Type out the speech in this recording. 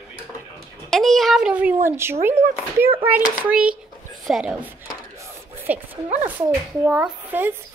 And there you have it, everyone. DreamWorks Spirit Riding Free set of 6 wonderful horses.